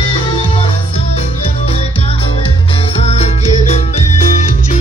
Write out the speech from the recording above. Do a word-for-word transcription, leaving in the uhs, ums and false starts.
Mi corazón ya no me cabe aquí en el pecho.